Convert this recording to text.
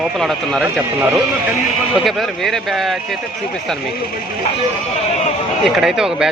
లోపల అడుగుతున్నారని చెప్తున్నారు. Okay brother, వేరే బ్యాచ్ అయితే చూపిస్తాను మీకు. ఇక్కడైతే ఒక బ్యాచ్.